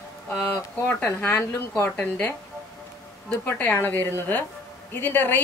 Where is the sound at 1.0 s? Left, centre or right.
Left.